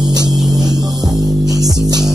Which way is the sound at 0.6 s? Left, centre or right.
Right.